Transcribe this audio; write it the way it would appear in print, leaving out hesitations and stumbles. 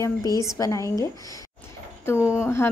हम बेस बनाएंगे। तो हम।